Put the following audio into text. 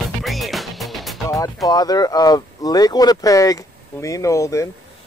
Bam! Godfather of Lake Winnipeg, Lee Nolden.